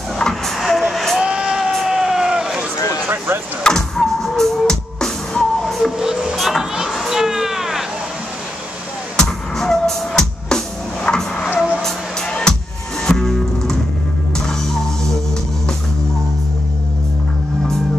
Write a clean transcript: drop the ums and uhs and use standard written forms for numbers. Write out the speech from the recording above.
Trent Reznor.